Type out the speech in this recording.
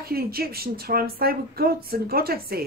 In Egyptian times, they were gods and goddesses.